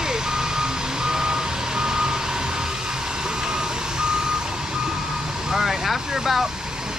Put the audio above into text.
All right, after about